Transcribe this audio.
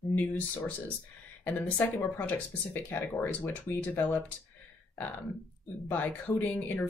news sources. And then the second were project-specific categories, which we developed by coding